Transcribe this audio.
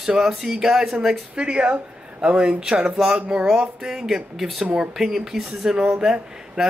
So I'll see you guys in the next video. I'm going to try to vlog more often, give some more opinion pieces and all that. And